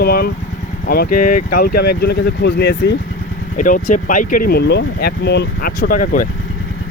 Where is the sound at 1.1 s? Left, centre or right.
Left.